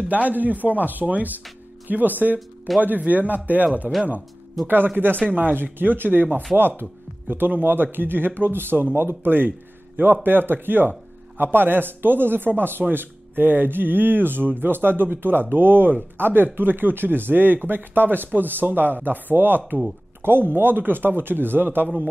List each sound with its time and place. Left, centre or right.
0.1 s speech: right